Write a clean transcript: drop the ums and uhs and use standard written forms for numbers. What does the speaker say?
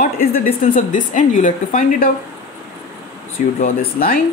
What is the distance of this end? You'll have to find it out. So you draw this line.